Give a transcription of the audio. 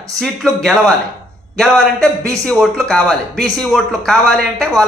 సీట్లు గెలవాలి. గెలవాలంటే బీసీ ఓట్లు కావాలి. బీసీ ఓట్లు కావాలి అంటే వాళ్ళ